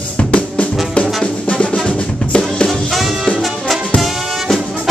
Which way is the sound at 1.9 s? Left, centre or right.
Left.